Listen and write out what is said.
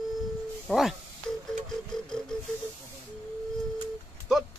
Oi. Tot.